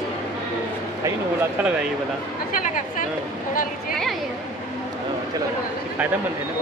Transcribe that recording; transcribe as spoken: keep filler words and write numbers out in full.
खाइए ना, बोला अच्छा लगा ये वाला। अच्छा लगा सर, थोड़ा लीजिए। हाँ, अच्छा लगा, ये फायदेमंद है ना।